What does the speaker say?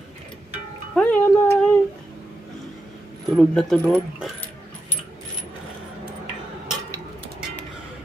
Hi, Alay! Tulog na tulog.